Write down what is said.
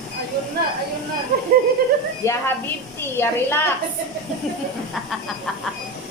Ayun na, ayun na. Ya Habibti, ya relax.